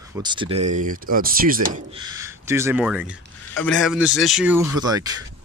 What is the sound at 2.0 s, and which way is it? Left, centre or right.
Speech, centre.